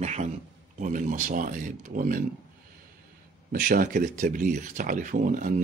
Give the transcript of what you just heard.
محن ومن مصائب ومن مشاكل التبليغ. تعرفون أن